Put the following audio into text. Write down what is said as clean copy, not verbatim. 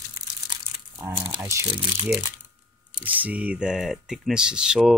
I show you here. You see the thickness is so